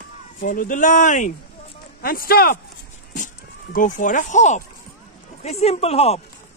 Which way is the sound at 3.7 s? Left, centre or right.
Left.